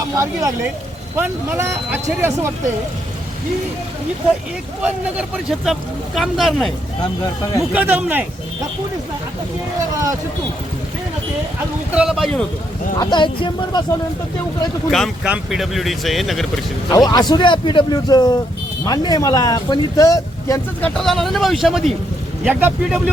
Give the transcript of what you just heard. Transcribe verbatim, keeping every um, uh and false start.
मार्गी लागले. पण मला आश्चर्य असं वाटतंय की इथं एक पण नगर परिषदचा कामगार नाही, मुकदम नाही का कोणीच नाही. आता ते अं, सिद्धू ते ना ते अजून उकरायला पाहिजे होतं. आता हे चेंबर बसवल्यानंतर ते उकरायचं कोणी? काम काम पीडब्ल्यूडीचं आहे, नगर परिषद. अहो, असू द्या पीडब्ल्यूचं, मान्य आहे मला, पण इथं त्यांचंच गटर जाणार ना भविष्यामध्ये एकदा पीडब्ल्यू.